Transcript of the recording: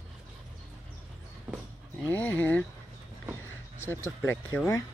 Ze heeft toch plekje hoor.